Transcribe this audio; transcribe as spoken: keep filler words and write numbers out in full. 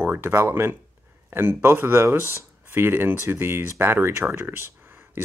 For development, and both of those feed into these battery chargers. These